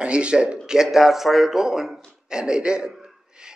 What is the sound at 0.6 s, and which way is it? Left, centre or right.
A man's voice, centre.